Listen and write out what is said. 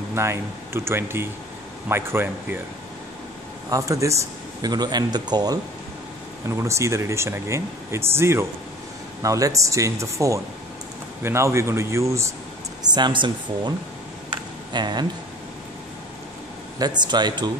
9 to 20 microampere. After this, we're going to end the call and we're going to see the radiation again. It's 0. Now let's change the phone. We're going to use Samsung phone, and let's try to